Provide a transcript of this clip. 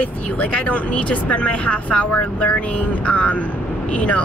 With you. Like, I don't need to spend my half hour learning, you know,